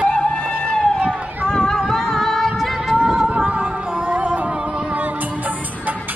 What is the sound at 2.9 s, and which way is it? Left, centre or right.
Yodeling, centre.